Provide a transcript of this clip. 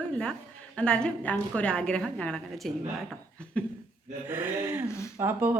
ഇല്ല. എന്നാലും ഞങ്ങൾക്കൊരാഗ്രഹം, ഞങ്ങളങ്ങനെ ചെയ്യുക കേട്ടോ. അപ്പോൾ.